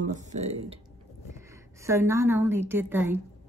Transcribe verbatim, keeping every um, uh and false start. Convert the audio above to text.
Of food. So not only did they